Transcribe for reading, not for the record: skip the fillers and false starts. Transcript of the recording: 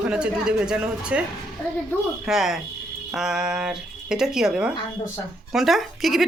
ওখানে হচ্ছে দুধে ভেজানো হচ্ছে। হ্যাঁ, আর এটা কি হবে মা? কোনটা কি কি?